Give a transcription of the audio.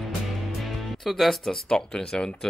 So that's the stock 27